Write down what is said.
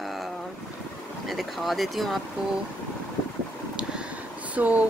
मैं दिखा देती हूँ आपको। सो।